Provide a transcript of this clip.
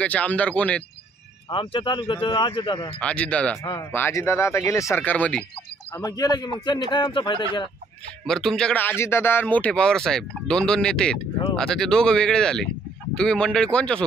तालुक्याचे आमदार कोण आहेत? आमच्या तालुक्याचं अजित दादा. अजितदादा. हा. मग अजितदादा आता गेले सरकारमध्ये. मग गेलं की मग त्यांनी काय आमचा फायदा केला? बरं, तुमच्याकडे अजितदादा आणि मोठे पवार साहेब दोन दोन नेते आहेत. हो. आता ते दोघं वेगळे झाले, तुम्ही मंडळी कोणच्या सोबत?